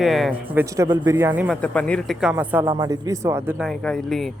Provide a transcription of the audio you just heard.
Vegetable biryani ಮತ್ತು ಪನ್ನೀರ್ ಟಿಕ್ಕಾ ಮಸಾಲ ಮಾಡಿದ್ವಿ. So ಅದನ್ನು ಈಗ ಇಲ್ಲಿ.